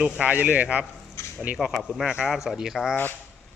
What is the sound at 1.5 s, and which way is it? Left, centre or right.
Speech, centre.